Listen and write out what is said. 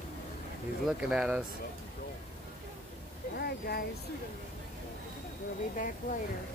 He's looking at us. All right, guys. We'll be back later.